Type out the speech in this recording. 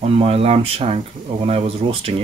on my lamb shank when I was roasting.